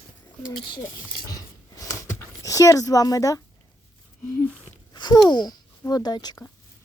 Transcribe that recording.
Короче. Хер з вами, да? Фу, водачка.